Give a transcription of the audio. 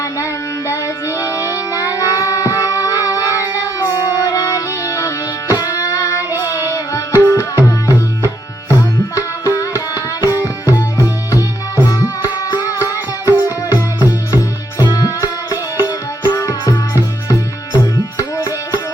નંદજીના લાલ, મોરલી ક્યારે વગાડી? ખમ્મા મારા નંદજીના લાલ, મોરલી ક્યારે વગાડી? પૂરે.